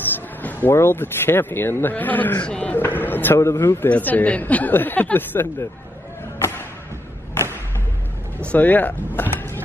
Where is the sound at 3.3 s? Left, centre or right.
Left.